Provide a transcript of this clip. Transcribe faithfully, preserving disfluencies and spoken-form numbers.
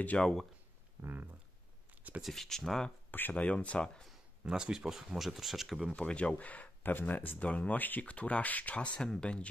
Specyficzna, posiadająca na swój sposób, może troszeczkę bym powiedział, pewne zdolności, która z czasem będzie.